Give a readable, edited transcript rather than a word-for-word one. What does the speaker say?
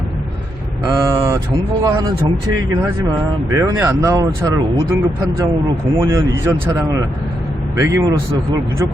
정부가 하는 정책이긴 하지만 매연이 안 나오는 차를 5등급 판정으로 05년 이전 차량을 매김으로써 그걸 무조건